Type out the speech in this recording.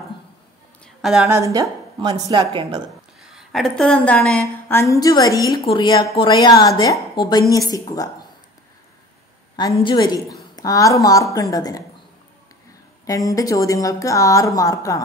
അതാണ് അതിന്റെ മനസ്സിലാക്കേണ്ടത്. അടുത്തത് എന്താണ്? 5 വരിയിൽ കുറയാതെ ഉപന്യസിക്കുക. 5 വരി, 6 മാർക്കുണ്ട് അതിന്. 2 ചോദ്യങ്ങൾക്ക് 6 മാർക്കാണ്.